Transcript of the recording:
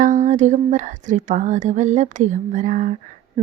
Digambara Shripad Vallabh Digambara.